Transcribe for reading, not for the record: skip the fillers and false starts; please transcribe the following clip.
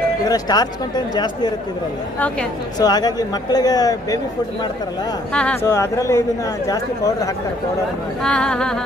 ಇದರ starch content ಜಾಸ್ತಿ ಇರುತ್ತೆ ಇದರಲ್ಲಿ. ಸೊ ಹಾಗಾಗಿ ಮಕ್ಕಳಿಗೆ ಬೇಬಿ ಫುಡ್ ಮಾಡ್ತಾರಲ್ಲ, ಸೊ ಅದರಲ್ಲಿ ಇದನ್ನ ಜಾಸ್ತಿ ಪೌಡರ್ ಹಾಕ್ತಾರೆ, ಪೌಡರ್.